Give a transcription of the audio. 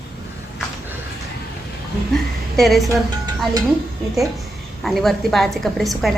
टेरेसवर आली मी इथे आणि वरती बाळाचे कपडे सुकायला.